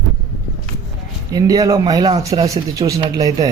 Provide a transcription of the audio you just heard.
ఇండియాలో మహిళా అక్షరాస్యత చూసినట్లయితే.